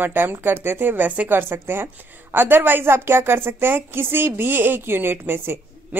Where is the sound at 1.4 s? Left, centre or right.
Right.